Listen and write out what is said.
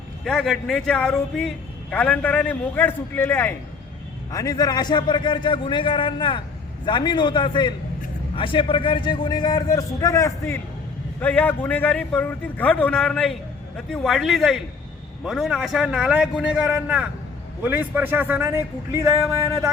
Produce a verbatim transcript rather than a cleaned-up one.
त्या घटनेचे आरोपी कालांतराने मोकाट सुटलेले आहे आणि जर अशा प्रकारच्या गुन्हेगारांना जामीन होत असेल, असे प्रकारचे गुन्हेगार जर सुटत असतील, तर या गुन्हेगारी प्रवृत्तीत घट होणार नाही, तर ती वाढली जाईल. म्हणून अशा नालायक गुन्हेगारांना पोलीस प्रशासनाने कुठली दयामाया न.